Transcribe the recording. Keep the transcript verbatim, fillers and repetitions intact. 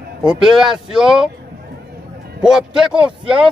Opération Pwòpte Konsyans.